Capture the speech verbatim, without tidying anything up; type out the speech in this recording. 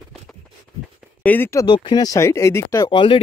এই দিকটা দক্ষিণের সাইড, এই দিকটা অলরেডি।